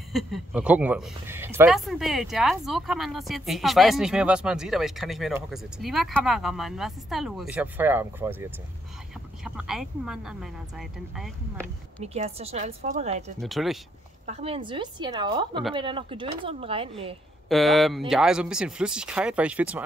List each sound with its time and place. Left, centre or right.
0.1 s speech: centre
12.0 s a woman's voice: centre
13.4 s speech: centre
14.2 s speech: centre
17.5 s speech: centre